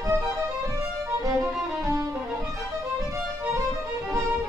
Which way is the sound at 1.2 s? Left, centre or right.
Right.